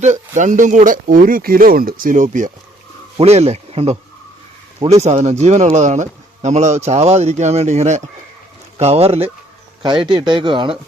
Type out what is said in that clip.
രണ്ടും കൂടെ 1 കിലോ ഉണ്ട് തിലാപ്പിയ. പുളിയല്ലേ, കണ്ടോ, പുളി സാധനം, ജീവനുള്ളതാണ്. നമ്മൾ ചാവാതിരിക്കാൻ വേണ്ടി ഇങ്ങനെ കവറിൽ കയറ്റി ഇട്ടേക്കുകയാണ്.